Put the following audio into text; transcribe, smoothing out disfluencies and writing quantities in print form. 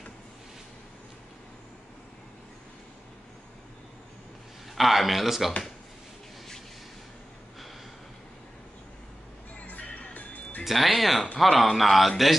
All right, man, let's go. Damn. Hold on, nah. That's